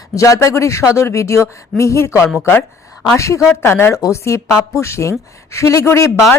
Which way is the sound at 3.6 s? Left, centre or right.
Left.